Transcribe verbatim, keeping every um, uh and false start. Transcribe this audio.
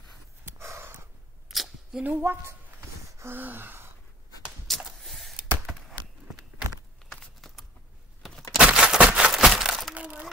You know what?